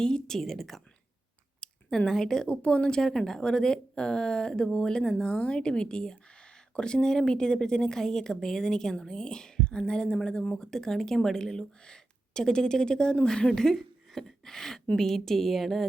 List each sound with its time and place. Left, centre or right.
0.0 s a woman's voice: centre
0.3 s speech: centre
1.6 s a sound: left
2.0 s speech: centre
2.5 s a woman's voice: left; by 15.9 s centre